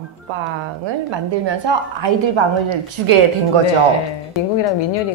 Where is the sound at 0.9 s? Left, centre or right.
Right.